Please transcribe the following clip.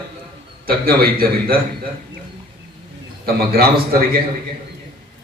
ತಜ್ಞ ವೈದ್ಯರಿಂದ ತಮ್ಮ ಗ್ರಾಮಸ್ಥರಿಗೆ.